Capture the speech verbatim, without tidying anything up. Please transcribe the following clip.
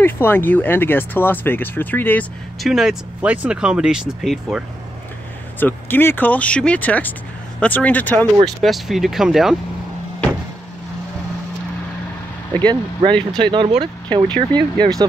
Flying you and a guest to Las Vegas for three days, two nights, flights and accommodations paid for. So give me a call, shoot me a text. Let's arrange a time that works best for you to come down. Again, Randy from Titan Automotive. Can't wait to hear from you. You have yourself